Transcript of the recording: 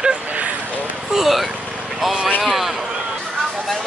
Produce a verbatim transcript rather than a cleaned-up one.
Look. Oh my god.